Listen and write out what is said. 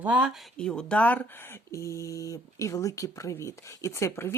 І удар, і великий привіт. І цей привіт.